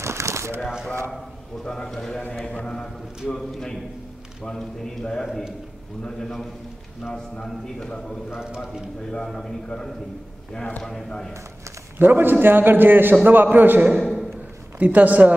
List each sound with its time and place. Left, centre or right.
0.0 s a sound: right
1.6 s a man's voice: centre
2.4 s a man's voice: centre
8.3 s speech: centre
9.1 s a man's voice: centre
10.8 s a man's voice: centre
12.0 s a man's voice: right
13.9 s a sound: centre
14.8 s a man's voice: right